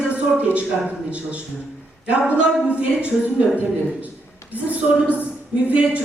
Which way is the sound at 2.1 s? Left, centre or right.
Right.